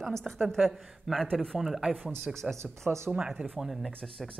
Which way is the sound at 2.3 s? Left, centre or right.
Centre.